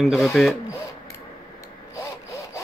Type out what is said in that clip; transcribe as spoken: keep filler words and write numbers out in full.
End of a bit.